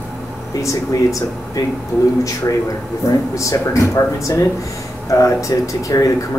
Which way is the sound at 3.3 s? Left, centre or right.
Left.